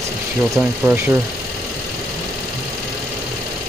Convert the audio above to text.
Fuel tank pressure.